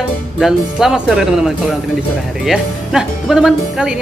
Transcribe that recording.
Dan selamat sore teman-teman kalau nonton di sore hari ya. Nah teman-teman, kali ini